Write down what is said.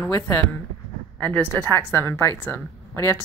With him and just attacks them and bites them. What do you have to